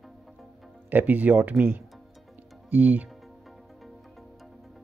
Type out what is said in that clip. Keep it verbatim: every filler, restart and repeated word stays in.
Episiotomy. E.